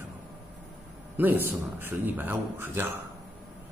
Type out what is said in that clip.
那次呢是150架。